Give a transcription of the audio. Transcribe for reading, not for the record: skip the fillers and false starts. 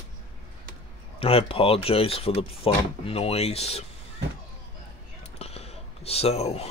I apologize for the thump noise. So.